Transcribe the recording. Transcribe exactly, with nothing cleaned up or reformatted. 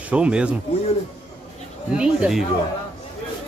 Show mesmo. Incrível.